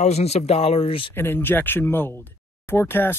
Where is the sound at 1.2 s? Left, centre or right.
Left.